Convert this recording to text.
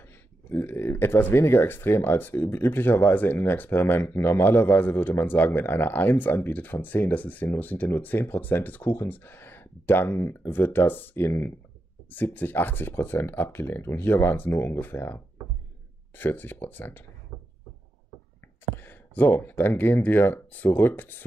Etwas weniger extrem als üblicherweise in den Experimenten. Normalerweise würde man sagen, wenn einer 1 anbietet von 10, das sind ja nur 10% des Kuchens, dann wird das in 70, 80% abgelehnt. Und hier waren es nur ungefähr 40%. So, dann gehen wir zurück.